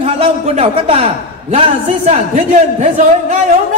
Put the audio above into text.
Hạ Long, quần đảo Cát Bà là di sản thiên nhiên thế giới ngày hôm nay.